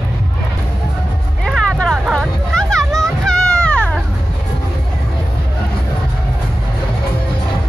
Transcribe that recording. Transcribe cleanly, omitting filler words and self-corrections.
นี่ค่ะตลาดถนนข้าวสารโรดค่ะ